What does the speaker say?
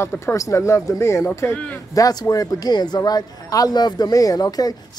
The person that loved the men, okay? That's where it begins, all right? I love the man, okay?